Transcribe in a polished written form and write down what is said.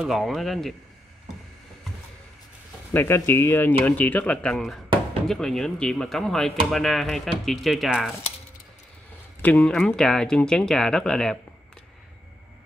Gọn đó các anh chị. Này các anh chị, nhiều anh chị rất là cần, nhất là những anh chị mà cắm hoa ikebana hay các anh chị chơi trà, chân ấm trà, chân chén trà rất là đẹp.